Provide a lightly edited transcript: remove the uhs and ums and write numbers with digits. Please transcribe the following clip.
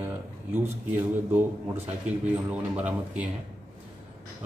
Use किए हुए 2 motorcycle भी हम लोगों ने बरामद किए हैं।